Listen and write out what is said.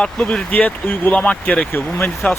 Farklı bir diyet uygulamak gerekiyor. Bu meditasyon.